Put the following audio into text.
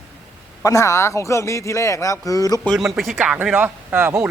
ปัญหาของเครื่องนี้ทีแรกนะครับ คือลูกปืนมันไปขี้กากนะพี่เนาะเพราะ